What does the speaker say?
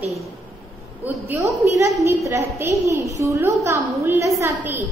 उद्योग निरत नित रहते हैं, शूलों का मूल नसाते।